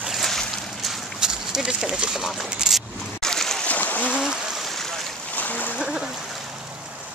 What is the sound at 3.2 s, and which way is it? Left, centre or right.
Boat, centre.